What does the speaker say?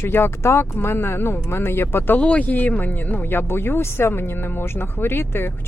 Що як так, в мене є патології, ну, я боюся, мені не можна хворіти.